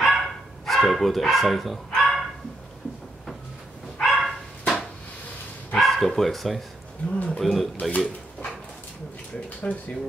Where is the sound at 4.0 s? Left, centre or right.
Centre.